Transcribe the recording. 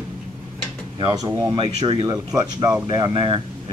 You also want to make sure your little clutch dog down there